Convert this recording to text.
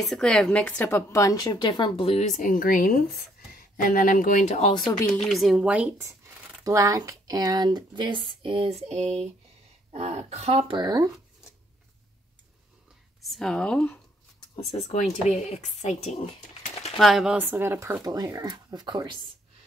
Basically, I've mixed up a bunch of different blues and greens, and then I'm going to also be using white, black, and this is a copper. So this is going to be exciting. Well, I've also got a purple here, of course.